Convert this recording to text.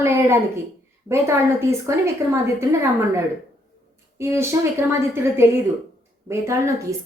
వేయడానికి బేతాళును తీసుకొని విక్రమాదిత్యుడిని రమ్మన్నాడు. ఈ విషయం విక్రమాదిత్యుడు తెలీదు. బేతాళును.